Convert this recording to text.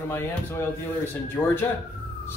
Of my AMSOIL dealers in Georgia.